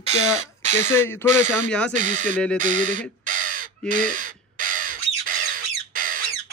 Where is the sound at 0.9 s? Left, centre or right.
Centre.